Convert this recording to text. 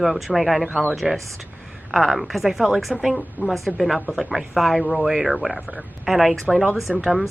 Go to my gynecologist because I felt like something must have been up with like my thyroid or whatever. And I explained all the symptoms.